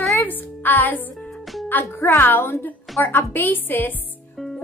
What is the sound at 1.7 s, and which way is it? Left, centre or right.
A woman's voice, left.